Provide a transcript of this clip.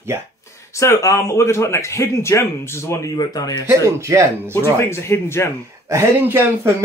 Yeah. So, we're going to talk about next. Hidden Gems is the one that you wrote down here. Hidden Gems, What do you think is a hidden gem? A hidden gem for